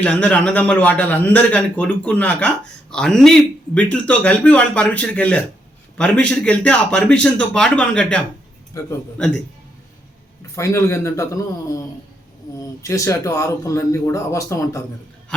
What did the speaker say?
వీళ్ళందరూ అన్నదమ్ముల వాటాలు అందరు కానీ కొనుక్కున్నాక అన్ని బిట్లతో కలిపి వాళ్ళు పర్మిషన్కి వెళ్ళారు. పర్మిషన్కి వెళ్తే ఆ పర్మిషన్తో పాటు మనం కట్టాము. అంతే. ఫైనల్గా ఏంటంటే అతను చేసే అటు ఆరోపణలన్నీ కూడా అవాస్తవం అంటారు మీరు.